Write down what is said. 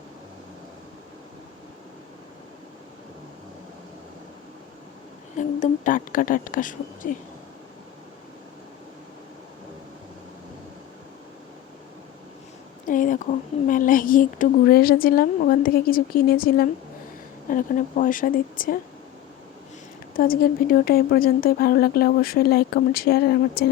একদম টাটকা টাটকা সবজি। এই দেখো মেলায় গিয়ে একটু ঘুরে এসেছিলাম, ওখান থেকে কিছু কিনেছিলাম, আর ওখানে পয়সা দিচ্ছে। তো আজকের ভিডিওটা এই পর্যন্তই। ভালো লাগলে অবশ্যই like, comment, share আর আমার চ্যানেল।